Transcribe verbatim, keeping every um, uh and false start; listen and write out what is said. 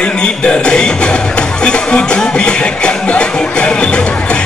नहीं डरेगा, जिसको जो भी है करना वो कर लो।